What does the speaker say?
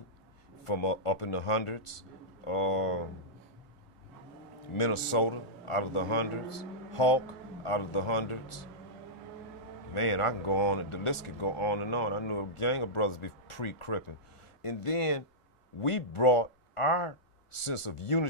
From up in the hundreds, Minnesota out of the hundreds, Hawk out of the hundreds. Man, I can go on, and the list could go on and on. I knew a gang of brothers be pre-cripping. And then we brought our sense of unity.